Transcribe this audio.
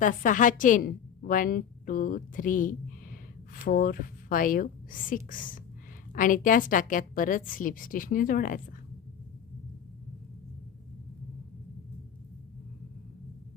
आता 6 चेन, 1 2 3 4 5 6 आणि त्याच टाक्यात परत स्लिप स्टिचने जोडायचा.